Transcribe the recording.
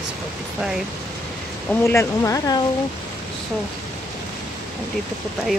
6:45. Umulan, umaraw. So, andito po tayo.